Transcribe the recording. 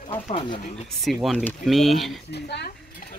See one with me.